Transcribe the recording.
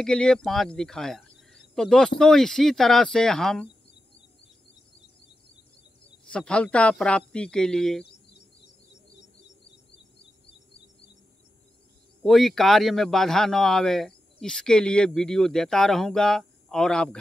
के लिए 5 दिखाया। तो दोस्तों इसी तरह से हम सफलता प्राप्ति के लिए कोई कार्य में बाधा न आवे इसके लिए वीडियो देता रहूँगा और आप।